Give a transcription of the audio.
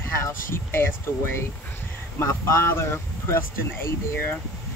House, she passed away. My father, Preston Adair.